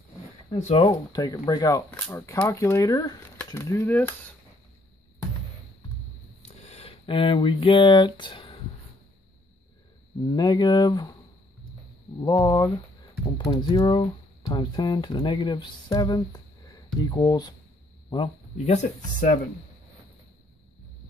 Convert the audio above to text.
And so we'll break out our calculator to do this. And we get negative log 1.0 times 10 to the negative 7th equals, well, you guess it, 7.